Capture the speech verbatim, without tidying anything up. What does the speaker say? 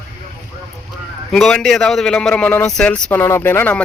உங்கள் வண்டி ஏதாவது விளம்பரம் பண்ணணும், சேல்ஸ் பண்ணணும் அப்படின்னா நம்ம.